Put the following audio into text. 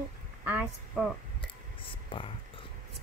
I spark. Spark.